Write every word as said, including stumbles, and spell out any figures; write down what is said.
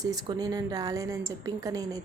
తీసుకుని నేను రాలేనని చెప్పి ఇంకా నేనైతే.